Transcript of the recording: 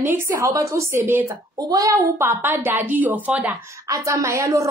Niks, ha o batle ho sebetsa, o boya ho papa, daddy, your father, a tsamaya lo.